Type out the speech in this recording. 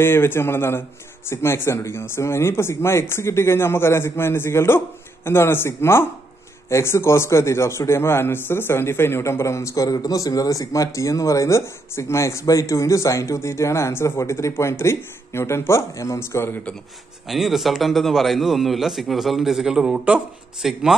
വെച്ച് നമ്മൾ എന്താണ് സിഗ്മ എക്സ് കണ്ടുപിടിക്കുന്നത്. ഇനിയിപ്പോൾ സിഗ്മ എക്സ് കിട്ടിക്കഴിഞ്ഞാൽ നമുക്കറിയാം sigma N is equal to എന്താണ് sigma X cos square theta. Substitute ചെയ്യുമ്പോൾ answer 75 newton per mm square കിട്ടുന്നു. Similarly sigma T എന്ന് പറയുന്നത് sigma X by 2 into sine 2 തീറ്റയാണ്. Answer 43.3 newton per mm square കിട്ടുന്നു. ഇനി റിസൾട്ടന്റ് എന്ന് പറയുന്നത് ഒന്നുമില്ല, sigma resultant is equal to root of sigma.